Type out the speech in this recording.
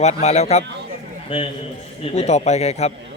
วัดมาแล้วครับ 1 คู่ต่อไปใครครับ